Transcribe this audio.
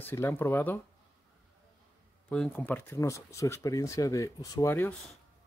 Si la han probado, pueden compartirnos su experiencia de usuarios.